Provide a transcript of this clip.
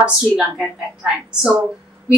Sri Lanka at that time. So we